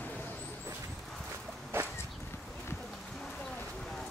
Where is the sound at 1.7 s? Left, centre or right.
Right.